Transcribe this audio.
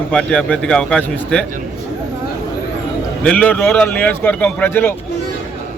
Party అభ్యర్థిగా అవకాశం ఇస్తే నెల్లూరు రూరల్ నియోజకవర్గం ప్రజలు.